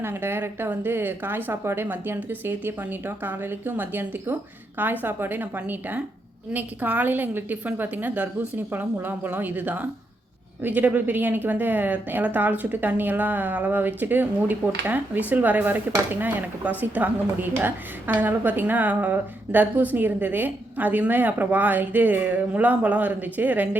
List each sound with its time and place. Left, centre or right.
0.0 s a woman's voice: right